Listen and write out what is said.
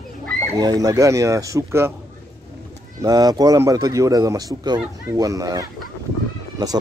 Ni aina gani ya shuka, na kwa wale ambao wanahitaji oda za mashuka huwa na.